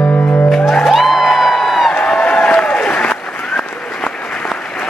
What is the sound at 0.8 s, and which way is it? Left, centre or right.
Music, centre.